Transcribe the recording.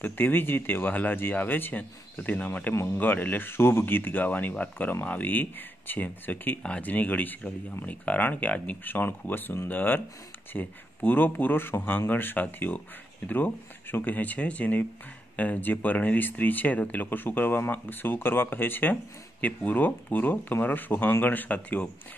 તો તેવી જ રીતે વહાલાજી આવે છે તો તેના માટે મંગળ એટલે શુભ ગીત ગાવાની વાત કરવામાં આવી છે. સખી આજની ઘડી છે રળિયામણી, કારણ કે આજની ક્ષણ ખૂબ જ સુંદર છે. પૂરો પૂરો સોહાંગણ સાથીઓ. મિત્રો, શું કહે છે? જે પરણેલી સ્ત્રી છે તો તે લોકો શું કરવા કહે છે કે પૂરો પૂરો તમારો સોહાંગણ સાથીઓ.